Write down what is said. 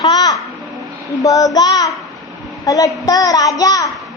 हा बघा लठ्ठ राजा.